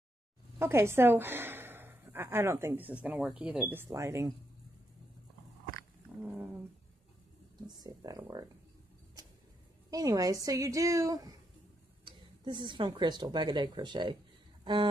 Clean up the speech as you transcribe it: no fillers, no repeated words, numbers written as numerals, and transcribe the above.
Okay, so I don't think this is going to work either, this lighting. Let's see if that'll work. Anyway, so you do, this is from Crystal, Bag-A-Day Crochet.